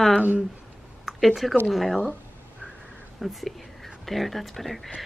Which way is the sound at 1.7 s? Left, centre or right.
Centre.